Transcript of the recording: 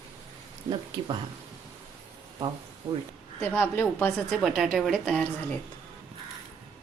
नक्की पहा. पाव उलट. तेव्हा आपले उपासाचे बटाटे वडे तयार झालेत.